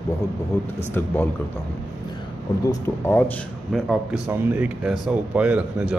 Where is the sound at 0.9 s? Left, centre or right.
Centre.